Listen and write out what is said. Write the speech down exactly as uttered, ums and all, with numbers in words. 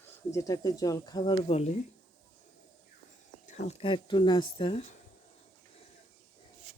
যেটাকে জলখাবার বলে, হালকা একটু নাস্তা।